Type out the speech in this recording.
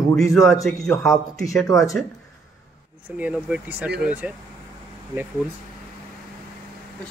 হুডিজও আছে, কিছু হাফ টি শার্টও আছে। 299 টি শার্ট রয়েছে, মানে ফুল।